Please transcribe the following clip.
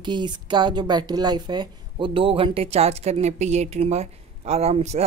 कि इसका जो बैटरी लाइफ है वो 2 घंटे चार्ज करने पे ये ट्रिमर आराम से।